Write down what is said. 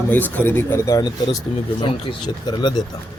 म्हैस खरेदी करता आणि तरच तुम्ही पेमेंट शेतकऱ्याला देता.